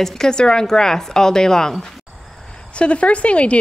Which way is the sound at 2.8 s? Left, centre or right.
Left.